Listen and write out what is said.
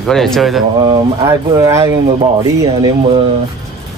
Có để chơi thôi. Ai mà bỏ đi nếu mà.